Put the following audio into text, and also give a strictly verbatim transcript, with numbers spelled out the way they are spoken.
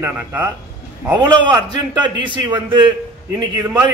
என்னன்னாக்கா, அவ்வளவு அர்ஜென்ட்டா டிசி வந்து இன்னைக்கு இது மாதிரி.